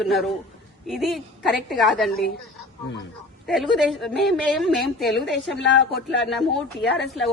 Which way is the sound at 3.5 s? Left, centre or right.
Centre.